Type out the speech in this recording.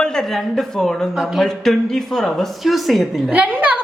നമ്മളുടെ രണ്ട് ഫോണും നമ്മൾ 24 അവേഴ്സ് യൂസ് ചെയ്യത്തില്ല. രണ്ടാളെ.